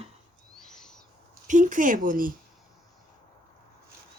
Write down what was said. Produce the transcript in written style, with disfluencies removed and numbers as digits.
핑크 에보니.